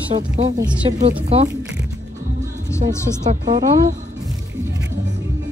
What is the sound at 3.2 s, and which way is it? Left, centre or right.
Speech, centre.